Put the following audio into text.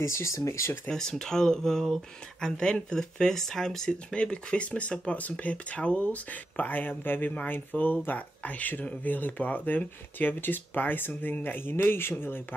It's just a mixture of things, some toilet roll, and then for the first time since maybe Christmas I bought some paper towels, but I am very mindful that I shouldn't have really bought them. Do you ever just buy something that you know you shouldn't really buy?